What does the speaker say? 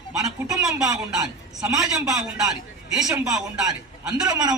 మన కుటుంబం బాగుండాలి, సమాజం బాగుండాలి, దేశం బాగుండాలి. అందులో మనం.